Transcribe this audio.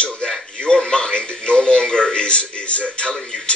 So that your mind no longer is telling you to.